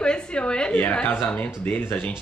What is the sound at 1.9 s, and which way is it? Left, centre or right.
Speech, left.